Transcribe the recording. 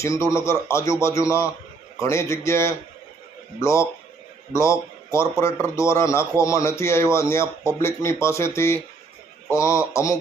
સિંધુનગર આજુબાજુના ઘણી જગ્યાએ block block corporator દ્વારા નાખવામાં નથી આવ્યા. ત્યાં પબ્લિકની પાસેથી અમુક.